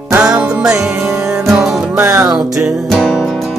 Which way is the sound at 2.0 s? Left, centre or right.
Right.